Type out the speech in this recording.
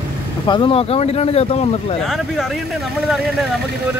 അപ്പൊ അത് നോക്കാൻ വേണ്ടിയിട്ടാണ് ചേട്ടൻ വന്നിട്ടുള്ളത്. ഞാനിപ്പോ ഇത് അറിയണ്ടേ, നമ്മളിത് അറിയണ്ടേ, നമുക്ക് ഇതുപോലെ.